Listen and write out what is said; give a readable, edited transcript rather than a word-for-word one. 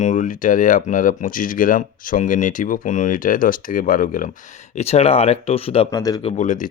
লিটারে আপনারা 25 গ্রাম, সঙ্গে নেটিভো 15 লিটারে 10 থেকে 12 গ্রাম। এছাড়া আরেকটা ওষুধ আপনাদেরকে বলে দিচ্ছি।